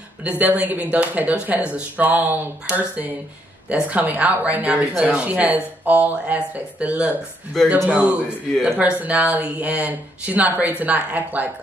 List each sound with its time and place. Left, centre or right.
0.2 s speech: centre
7.5 s speech: centre
7.9 s speech: centre